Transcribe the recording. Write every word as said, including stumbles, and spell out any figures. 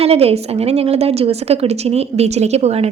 Hello guys, അങ്ങനെ ഞങ്ങളിതാ ജ്യൂസൊക്കെ കുടിച്ചിനി ബീച്ചിലേക്ക് പോവാണ്.